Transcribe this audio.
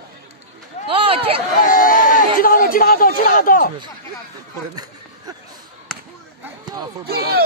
Oh, chita to, chita to, chita to.